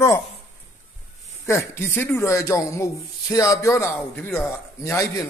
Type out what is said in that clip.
တော့ကဲဒီစေတုတော်ရဲ့အကြောင်းမဟုတ်ဆရာပြောတာကိုတပည့်တော်ကအများကြီးဖြစ်။